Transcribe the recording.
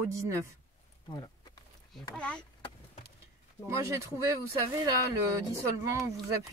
Voilà. Voilà. Moi j'ai trouvé, vous savez là, le dissolvant, vous appuyez.